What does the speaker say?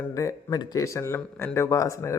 എന്റെ മെഡിറ്റേഷനിലും എന്റെ ഉപാസനകളിലും.